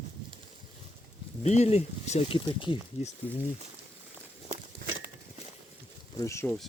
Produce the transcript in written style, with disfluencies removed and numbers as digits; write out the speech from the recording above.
Білі, всякі такі, їстівні. Пройшовся.